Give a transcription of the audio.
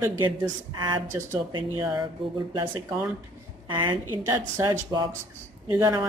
To get this app, just open your Google Plus account, and in that search box you're gonna